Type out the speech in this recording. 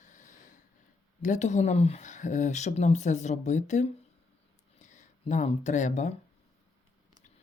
Для того, щоб нам це зробити, нам треба.